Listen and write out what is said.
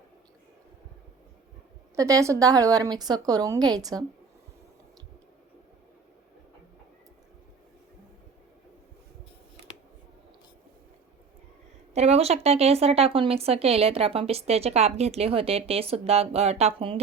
तर ते सुद्धा हळूवार मिक्स करून घ्यायचं. तर बघू शकता केसर टाकून मिक्स केले तर आपण पिस्त्याचे काप घेतले होते ते सुद्धा टाकून.